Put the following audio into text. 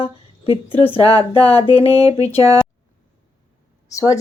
పితృశ్రాద్ధాదినేపి చ.